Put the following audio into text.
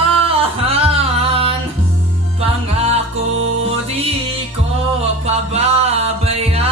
Pangako di ko pababayaan.